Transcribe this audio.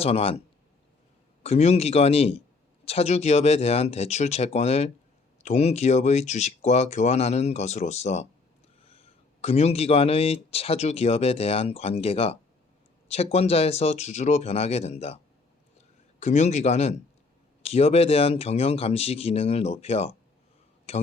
전환. 금융기관이 차주기업에 대한 대출채권을 동기업의 주식과 교환하는 것으로서 금융기관의 차주기업에 대한 관계가 채권자에서 주주로 변하게 된다. 금융기관은 기업에 대한 경영감시 기능을 높여.